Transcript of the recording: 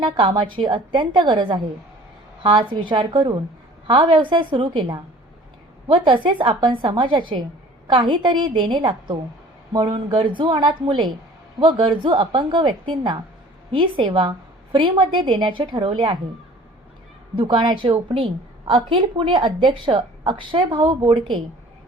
कामाची अत्यंत गरज आहे. हाच विचार करून हा व्यवसाय सुरू केला व तसेच आपण समाजाचे काहीतरी देणे लागतो म्हणून गरजू अनाथ मुले व गरजू अपंग व्यक्तींना ही सेवा फ्रीमध्ये देण्याचे ठरवले आहे. दुकानाचे ओपनिंग अखिल पुणे अध्यक्ष अक्षय भाऊ बोडके.